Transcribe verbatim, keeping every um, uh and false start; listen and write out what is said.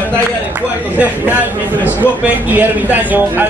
Batalla de cuartos de final entre Scope y Ermitaño.